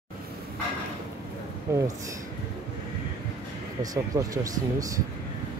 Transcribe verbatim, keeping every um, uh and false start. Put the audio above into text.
Evet. Kasaplar Çarşısı'ndayız.